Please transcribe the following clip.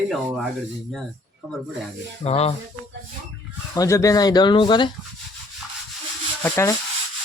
લો હવે આગળ જઈને ન્યા ખબર પડે આગળ. હા, હજુ બેન અહીં દળનું કરે અટાણે.